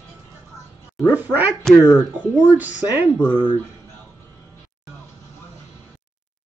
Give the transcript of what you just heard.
Refractor, Cord Sandberg.